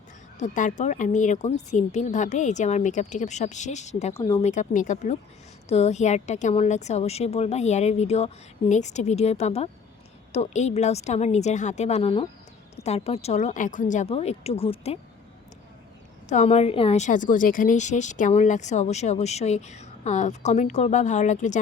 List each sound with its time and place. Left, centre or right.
0.3 s a woman's voice: left
4.1 s speech: centre
4.4 s a woman's voice: left
16.3 s a woman's voice: left